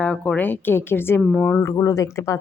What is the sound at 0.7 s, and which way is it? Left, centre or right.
Speech, left.